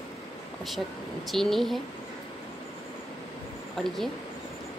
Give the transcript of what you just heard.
और चीनी है और ये।